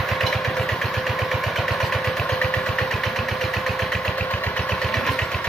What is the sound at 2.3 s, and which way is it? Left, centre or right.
Engine, centre.